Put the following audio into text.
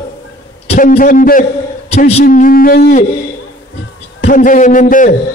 1376명이 탄생했는데.